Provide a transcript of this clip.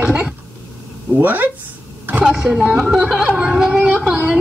Next What? question now. We're moving on.